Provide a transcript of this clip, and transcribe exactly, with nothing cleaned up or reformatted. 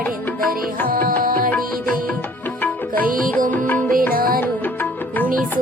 ಹಾಡೆಂದರೆ ಹಾಡಿದೆ, ಕೈಗೊಂಬೆ ನಾನು ಕುಣಿಸು.